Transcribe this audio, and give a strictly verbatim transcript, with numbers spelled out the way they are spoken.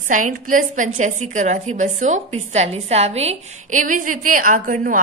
સાઠ પ્લસ પંચ્યાસી કરવાથી બસો પિસ્તાલીસ આવે. એવી જ રીતે આગળનું.